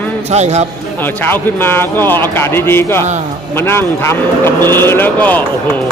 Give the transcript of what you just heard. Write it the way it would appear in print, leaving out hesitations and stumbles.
ใช่ครับ เช้าขึ้นมาก็อากาศดีๆ ก็มานั่งทำกับมือแล้วก็โอ้โห